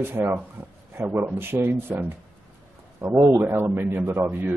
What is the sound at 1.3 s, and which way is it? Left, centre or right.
A man's voice, right.